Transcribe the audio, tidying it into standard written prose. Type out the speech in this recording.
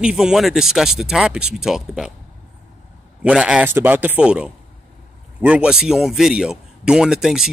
Even want to discuss the topics we talked about. When I asked about the photo, where was he on video doing the things he